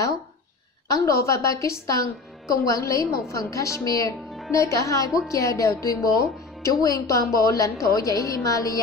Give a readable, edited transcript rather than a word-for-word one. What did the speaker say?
Ấn Độ và Pakistan cùng quản lý một phần Kashmir, nơi cả hai quốc gia đều tuyên bố chủ quyền toàn bộ lãnh thổ dãy Himalaya.